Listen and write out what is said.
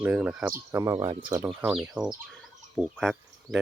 หนึ่งนะครับเฮามาบ้านสวนของเฮานี่เฮา ปลูกผัก